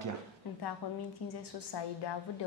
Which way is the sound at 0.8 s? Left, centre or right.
Left.